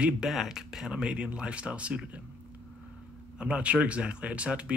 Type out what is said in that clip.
Laid back Panamanian lifestyle pseudonym. I'm not sure exactly. I just have to be